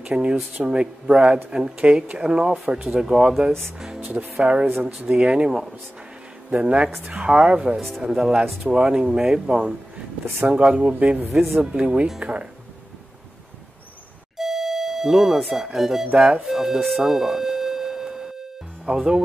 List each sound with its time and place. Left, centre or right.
0.0 s speech: right
4.4 s speech: right
5.5 s speech: centre
6.5 s speech: right
8.0 s speech: centre
10.4 s speech: right
14.3 s music: centre
16.3 s speech: centre